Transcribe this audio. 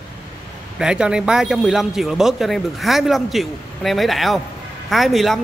Để cho anh em 315 triệu là bớt cho anh em được 25 triệu. Anh em thấy đã không? 25.